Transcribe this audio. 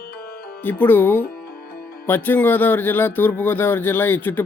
ఇప్పుడు పశ్చిమ గోదావరి జిల్లా, తూర్పుగోదావరి జిల్లా ఈ చుట్టు.